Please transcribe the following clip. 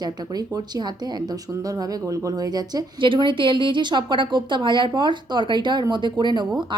চ্যাপটা করেই করছি হাতে, একদম সুন্দরভাবে গোল গোল হয়ে যাচ্ছে। যেটুকুনি তেল দিয়েছি সব কটা কোপ্তা ভাজার পর তরকারিটাও এর মধ্যে করে নেবো।